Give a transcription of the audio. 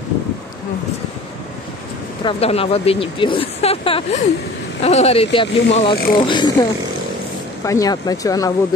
Правда, она воды не пила. Она говорит, я пью молоко. Понятно, что она воду.